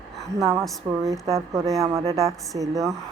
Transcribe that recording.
নামাজ পড়ি তারপরে আমারে ডাকছিল।